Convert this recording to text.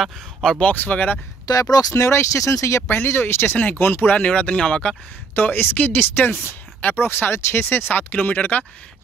और बॉक्स वगैरह। तो अप्रोक्स नेवरा स्टेशन से ये पहली जो स्टेशन है गोनपुरा नेवरा दनियावा का, तो इसकी डिस्टेंस अप्रोक्स 6.5 से 7 किलोमीटर का।